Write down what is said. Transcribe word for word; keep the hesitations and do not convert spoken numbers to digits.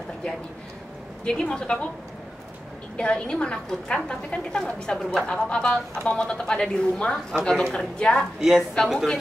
Terjadi. Jadi maksud aku ya, ini menakutkan, tapi kan kita nggak bisa berbuat apa-apa. Apa mau tetap ada di rumah, nggak Oke. bekerja? Nggak Yes, betul. Mungkin.